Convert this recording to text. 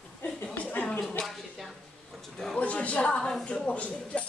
To wash it down. Wash it down. Wash it down, to wash it down.